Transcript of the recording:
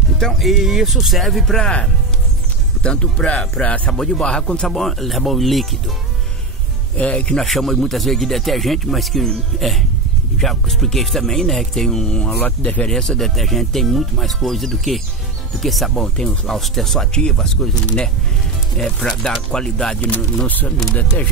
Então, e isso serve tanto para sabão de barra quanto sabão líquido. Que nós chamamos muitas vezes de detergente, mas que já expliquei isso também, né? Que tem uma lote de diferença, detergente tem muito mais coisa do que sabão. Tem os tensoativos, as coisas, né? Para dar qualidade no detergente.